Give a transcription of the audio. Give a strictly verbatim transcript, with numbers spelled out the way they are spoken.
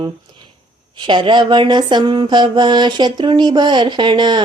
ಶರವಣ ಸಂಭವ ಶತ್ರುನಿಬರ್ಹಣ.